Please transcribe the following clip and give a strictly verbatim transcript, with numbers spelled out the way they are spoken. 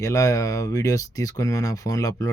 ఎలా వీడియోస్ తీసుకొని మన ఫోన్లో అప్లోడ్.